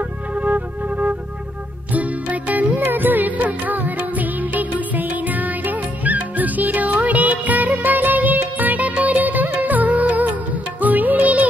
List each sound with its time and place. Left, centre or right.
0.4 s music: right
2.9 s music of bollywood: right
10.8 s music: right